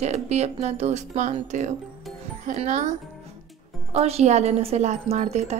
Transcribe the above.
अब भी अपना दोस्त मानते हो, है ना? और शियालन उसे लात मार देता।